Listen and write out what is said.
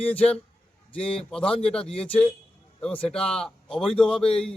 দিয়েছেন যে প্রধান যেটা দিয়েছে এবং সেটা অবৈধভাবে এই।